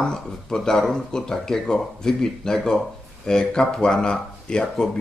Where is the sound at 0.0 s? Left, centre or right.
Centre.